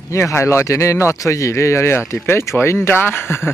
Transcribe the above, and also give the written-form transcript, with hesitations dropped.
Nhưng hai lò thì nên nó thôi gì đi thì bé chuối ra.